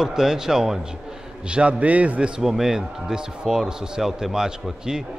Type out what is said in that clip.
Importante aonde? Já desde esse momento, desse fórum social temático aqui,